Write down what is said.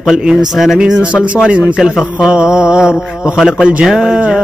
الإنسان من صلصال كالفخار وخلق الجان.